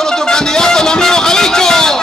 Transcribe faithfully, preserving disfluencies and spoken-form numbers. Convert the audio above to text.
Nuestro candidato, el amigo Javicho.